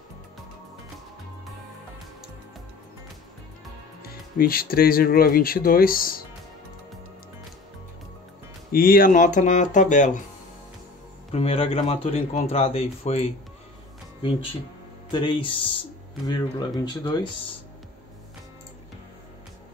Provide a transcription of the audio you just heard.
23,22 e anota na tabela. A primeira gramatura encontrada aí foi 23,22.